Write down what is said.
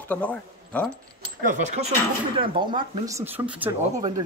Dann noch, ne? Ja, was kostet so ein Druckmittel im Baumarkt? Mindestens 15 Euro, wenn du